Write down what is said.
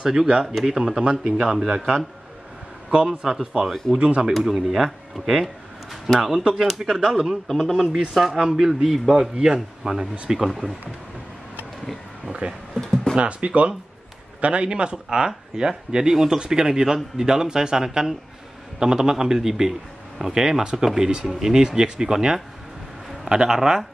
Juga, jadi teman-teman tinggal ambilkan kom 100 volt ujung sampai ujung ini ya. Oke. Nah, untuk yang speaker dalam, teman-teman bisa ambil di bagian mana ini speakon? Oke. Nah, speakon karena ini masuk A ya. Jadi untuk speaker yang di dalam saya sarankan teman-teman ambil di B. Oke, masuk ke B di sini. Ini jack speakonnya ada arah.